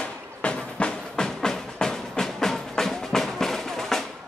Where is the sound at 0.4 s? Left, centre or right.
Left.